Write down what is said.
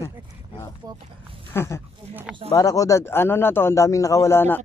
Barracuda, ano na to, ang daming nakawala na.